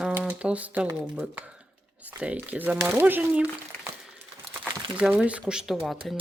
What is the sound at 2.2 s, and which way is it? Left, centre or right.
Speech, right.